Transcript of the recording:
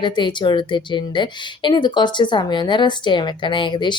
തേച്ച് കൊടുത്തിട്ടുണ്ട്. ഇനി ഇത് കുറച്ച് സമയം ഒന്ന് റെസ്റ്റ് ചെയ്യാൻ വെക്കണം. ഏകദേശം.